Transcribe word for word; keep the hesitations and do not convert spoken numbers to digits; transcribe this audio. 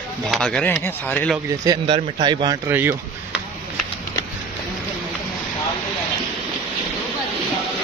भाग रहे हैं सारे लोग जैसे अंदर मिठाई बांट रही हो।